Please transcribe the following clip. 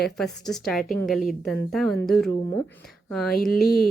First ಸ್ಟಾರ್ಟಿಂಗಲ್ಲಿ ಇದ್ದಂಥ ಒಂದು ರೂಮು. ಇಲ್ಲಿ.